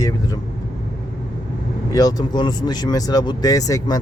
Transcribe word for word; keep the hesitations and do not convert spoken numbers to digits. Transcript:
Diyebilirim. Yalıtım konusunda şimdi mesela bu D segment.